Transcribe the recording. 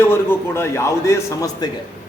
ಇಲ್ಲಿಯವರೆಗೂ ಕೂಡ ಯಾವುದೇ ಸಂಸ್ಥೆಗೆ.